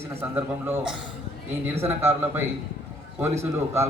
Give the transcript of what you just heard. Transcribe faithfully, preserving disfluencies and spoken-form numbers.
సందర్భంలో ఈ నిరసనకారులపై పోలీసులు కాల్.